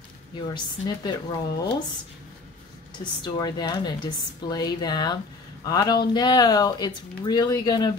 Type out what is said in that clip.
Your snippet rolls to store them and display them. I don't know, it's really gonna